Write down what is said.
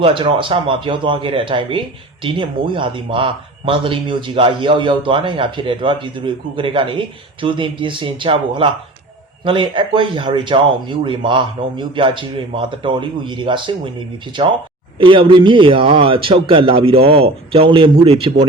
ကကျွန်တော်အစမှာပြောသွားခဲ့တဲ့အတိုင်းပဲဒီနှစ်မိုးရာသီမှာမန္တလေးမြို့ကြီးကရေအောက်ရောက်သွားနိုင်တာဖြစ်တဲ့အတွက်ပြည်သူတွေအခုကတည်းကနေကြိုတင်ပြင်ဆင်ကြဖို့ဟလာငလင်အကွဲရာတွေကြောင့်မြို့တွေမှာနော်မြို့ပြကြီးတွေမှာတော်တော်လေးကိုရေတွေကစိမ့်ဝင်နေပြီဖြစ်ကြောင်း ဧရာဝတီမြစ်ဟာခြောက်ကပ်လာပြီးတော့ပြောင်းလဲမှုတွေဖြစ်ပေါ်။